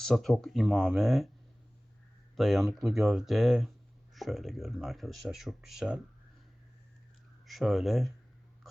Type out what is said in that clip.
Kısa tok imame, dayanıklı gövde. Şöyle görün arkadaşlar, çok güzel. Şöyle.